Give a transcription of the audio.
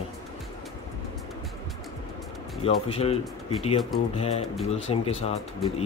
ये official PT approved है, dual SIM के साथ विद।